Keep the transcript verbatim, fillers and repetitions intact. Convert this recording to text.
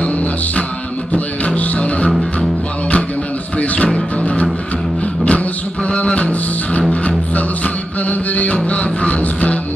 Last time a player sonner, Ronald Reagan and a space rape runner. Bring a super eminence, fell asleep in a video conference.